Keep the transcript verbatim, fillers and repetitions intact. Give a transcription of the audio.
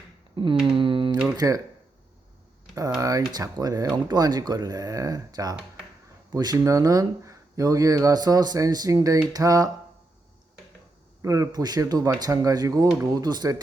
음, 요렇게 아, 이 자꾸 이래. 엉뚱한 짓거리를 해. 자, 보시면은 여기에 가서 sensing 데이터를 보셔도 마찬가지고 load.